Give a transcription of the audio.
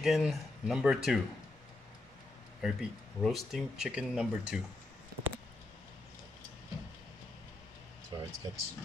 Chicken number 2. I repeat, roasting chicken number 2. Sorry, it gets